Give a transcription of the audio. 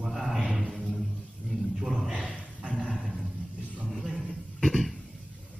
Wa Adamu min turab, and Adam is from clay.